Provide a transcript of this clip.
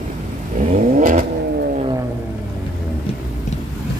(no speech)